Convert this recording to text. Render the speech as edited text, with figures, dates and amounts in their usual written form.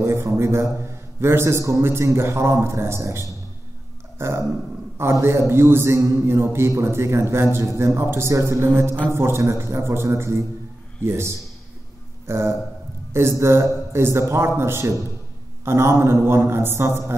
Away from riba versus committing a haram transaction. Are they abusing, people and taking advantage of them up to a certain limit? Unfortunately, yes. Is the partnership a nominal one and it's not